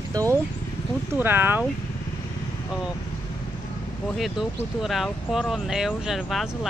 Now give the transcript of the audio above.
Corredor Cultural, ó, Corredor Cultural Coronel Gervásio.